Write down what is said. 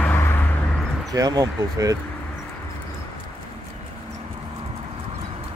Okay, I'm on Bullhead.